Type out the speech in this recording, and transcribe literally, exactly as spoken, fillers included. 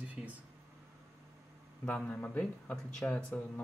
Дефис. Данная модель отличается.